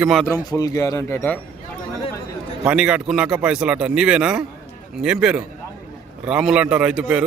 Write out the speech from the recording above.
మాత్రం full guarantee అట. పని కట్టుకున్నాక పైసలు అట. నీవేనా? ఏం పేరు? రాములు అంట రైతు పేరు.